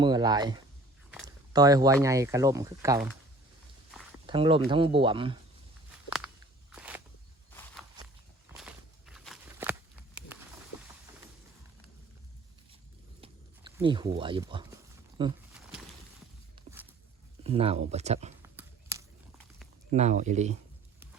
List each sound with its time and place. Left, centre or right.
0.0 s speech: centre
4.3 s speech: centre
6.1 s walk: centre
8.5 s a sound: centre
13.2 s a sound: centre
15.2 s speech: centre
16.7 s a sound: centre
17.4 s speech: centre
18.5 s biting: centre
19.9 s speech: centre